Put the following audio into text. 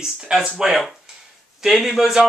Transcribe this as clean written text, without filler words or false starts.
As well. Then he moves on.